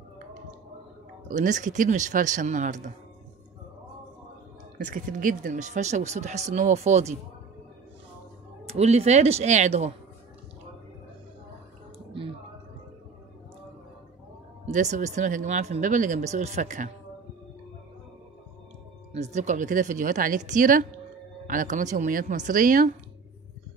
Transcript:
وناس كتير مش فارشة النهاردة، ناس كتير جدا مش فارشة، والسوق تحس ان هو فاضي، واللي فارش قاعد اهو. ده سوق السمك يا جماعة في امبابة اللي جنب سوق الفاكهة. نزلت لكم قبل كده فيديوهات عليه كتيرة على قناة يوميات مصرية.